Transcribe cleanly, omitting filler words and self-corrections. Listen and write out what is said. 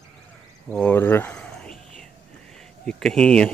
और ये कहीं।